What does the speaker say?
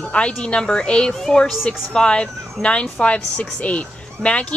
ID number A4659568. Maggie.